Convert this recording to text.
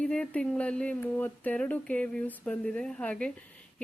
5 ತಿಂಗಳಲ್ಲಿ 32K views ಬಂದಿದೆ. ಹಾಗೆ.